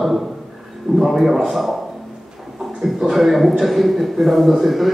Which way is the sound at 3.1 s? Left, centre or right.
Centre.